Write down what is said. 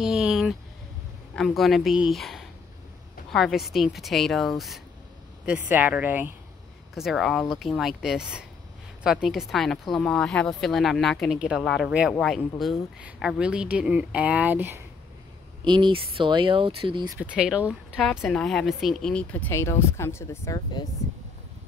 I'm going to be harvesting potatoes this Saturday because they're all looking like this. So I think it's time to pull them all. I have a feeling I'm not going to get a lot of red, white, and blue. I really didn't add any soil to these potato tops, and I haven't seen any potatoes come to the surface.